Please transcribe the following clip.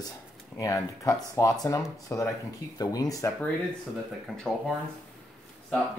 And cut slots in them so that I can keep the wings separated so that the control horns stop.